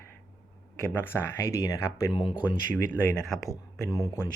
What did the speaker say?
เก็บรักษาให้ดีนะครับ เป็นมงคลชีวิตเลยนะครับผมเป็นมงคล